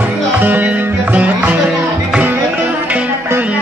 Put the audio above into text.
ఆరోగ్య సిద్ధ్యర్థం ఐశ్వర్యం అభివృద్ధ్యర్థం.